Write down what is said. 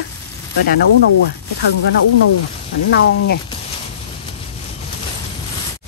Coi nè, nó ú nu à, cái thân của nó ú nu, mà nó non nha.